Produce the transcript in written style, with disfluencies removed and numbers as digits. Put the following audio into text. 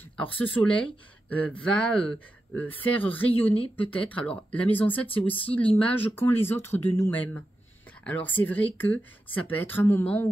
Alors ce soleil va faire rayonner peut-être. Alors la maison 7, c'est aussi l'image qu'ont les autres de nous-mêmes. Alors c'est vrai que ça peut être un moment